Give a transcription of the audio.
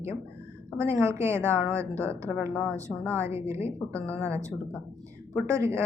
അപ്പോൾ നിങ്ങൾക്ക് ഏതാണോ എത്ര വെള്ളം ആവശ്യമുണ്ടോ ആ രീതിയിൽ പുട്ടൊന്ന് നനച്ചു കൊടുക്കുക. പുട്ട്.